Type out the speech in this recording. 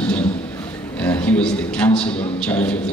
He was the counselor in charge of the